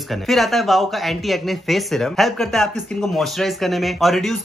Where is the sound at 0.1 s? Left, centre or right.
Centre.